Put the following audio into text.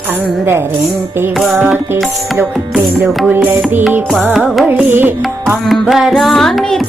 అందరింటి వాకిట్లో వెలుగుల దీపావళి, అంబరాన్ని.